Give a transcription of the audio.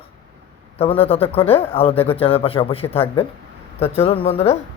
তো বন্ধুরা, ততক্ষণে আলো দেখো চ্যানেলের পাশে অবশ্যই থাকবেন। তো চলুন বন্ধুরা।